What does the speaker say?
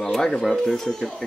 What I like about this, it